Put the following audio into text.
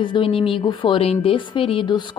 Do inimigo forem desferidos.